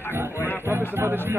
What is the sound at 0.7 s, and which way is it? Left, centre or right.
Music, right.